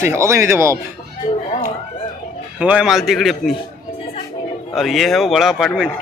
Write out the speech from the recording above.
बाप वो है मालतीकड़ी अपनी, और ये है वो बड़ा अपार्टमेंट।